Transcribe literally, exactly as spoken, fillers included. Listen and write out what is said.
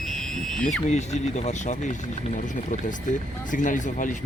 Myśmy jeździli do Warszawy, jeździliśmy na różne protesty, sygnalizowaliśmy.